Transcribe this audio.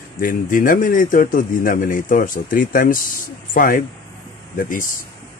Then denominator to denominator. So 3 times 5, that is